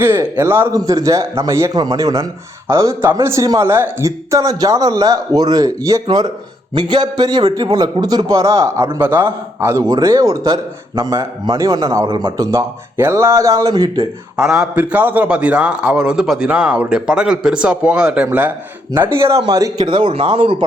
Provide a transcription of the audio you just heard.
எல்லாருக்கும் தெரிஞ்ச நம்ம இயக்குனர் மணிவண்ணன், அதாவது தமிழ் சினிமாவில் இத்தனை ஜானரில் ஒரு இயக்குனர் மிகப்பெரிய வெற்றி பொருளை கொடுத்துருப்பாரா அப்படின்னு பார்த்தா அது ஒரே ஒருத்தர் நம்ம மணிவண்ணன் அவர்கள் மட்டும்தான். எல்லா ஜானலும் ஹிட்டு. ஆனால் பிற்காலத்தில் பார்த்தீங்கன்னா அவர் வந்து பார்த்தீங்கன்னா அவருடைய படங்கள் பெருசாக போகாத டைமில் நடிகராக மாறி கிட்டத்தட்ட ஒரு 400